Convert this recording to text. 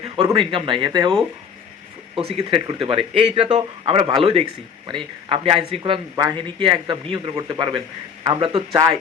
ওর কোনো ইনকাম নাই, এতে ও ওসিকে থ্রেট করতে পারে। এইটা তো আমরা ভালোই দেখছি, মানে আপনি আইন শৃঙ্খলা বাহিনীকে একদম নিয়ন্ত্রণ করতে পারবেন। আমরা তো চাই।